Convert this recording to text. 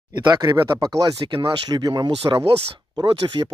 Итак, ребята, по классике наш любимый мусоровоз против